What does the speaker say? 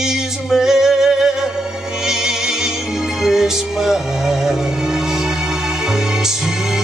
Merry Christmas.